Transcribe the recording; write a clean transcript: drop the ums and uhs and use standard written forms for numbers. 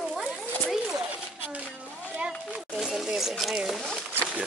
Something a bit higher.